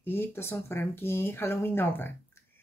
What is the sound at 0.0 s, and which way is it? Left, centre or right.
A woman's voice, left.